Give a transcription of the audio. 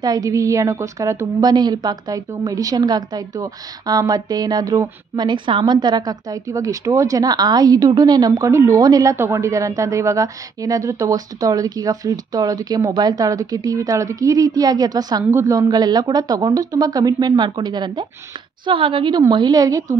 ಇದ್ದೀವಿ ಈ ಹಣಕ್ಕೋಸ್ಕರ ತುಂಬಾ ಹೆಲ್ಪ್ ಆಗ್ತಾಯಿತ್ತು, ಮೆಡಿಷನ್ಗೆ ಆಗ್ತಾಯಿತ್ತು, ಮತ್ತು ಏನಾದರೂ ಮನೆಗೆ ಸಾಮಾನು ತರೋಕ್ಕಾಗ್ತಾಯಿತ್ತು. ಇವಾಗ ಎಷ್ಟೋ ಜನ ಈ ದುಡ್ಡನ್ನೇ ನಂಬ್ಕೊಂಡು ಲೋನೆಲ್ಲ ತೊಗೊಂಡಿದ್ದಾರೆ ಅಂತಂದರೆ ಇವಾಗ ಏನಾದರೂ ವಸ್ತು ತೊಗೊಳೋದಕ್ಕೆ, ಈಗ ಫ್ರಿಡ್ಜ್ ತೊಗೊಳೋದಕ್ಕೆ, ಮೊಬೈಲ್ ತೊಗೊಳೋದಕ್ಕೆ, TV ತೊಗೊಳೋದಕ್ಕೆ, ಈ ರೀತಿಯಾಗಿ ಅಥವಾ ಸಂಘದ ಲೋನ್ಗಳೆಲ್ಲ ಕೂಡ ತೊಗೊಂಡು ತುಂಬ ಕಮಿಟ್ಮೆಂಟ್ ಮಾಡ್ಕೊಂಡಿದ್ದಾರಂತೆ. ಸೊ ಹಾಗಾಗಿ ಇದು ಮಹಿಳೆಯರಿಗೆ ತುಂಬ.